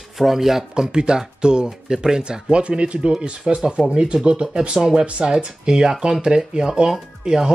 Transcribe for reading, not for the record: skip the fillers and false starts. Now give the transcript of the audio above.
from your computer to the printer. What we need to do is, first of all, we need to go to Epson website in your country, your home.